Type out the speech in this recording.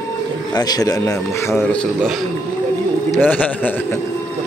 Asyhadu anna Muhammad Rasulullah.